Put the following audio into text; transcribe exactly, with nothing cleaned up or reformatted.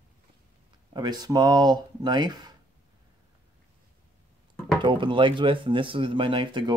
I have a small knife to open the legs with, and this is my knife to go.